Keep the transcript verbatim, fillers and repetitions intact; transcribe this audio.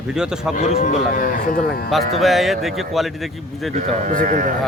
Video তো সব গরু সুন্দর লাগে, সুন্দর লাগে। বাস্তবে আইয়ে দেখে কোয়ালিটি দেখি বুঝে নিতে হবে। বুঝে কিনতে হবে।